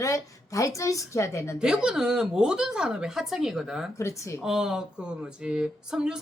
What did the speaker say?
발전시켜야 되는데. 대구는 모든 산업의 하청이거든. 그렇지. 그 뭐지, 섬유.